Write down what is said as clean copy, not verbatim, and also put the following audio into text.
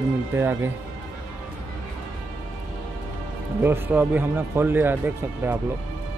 मिलते हैं आगे। दोस्तों अभी हमने खोल लिया है, देख सकते हैं आप लोग।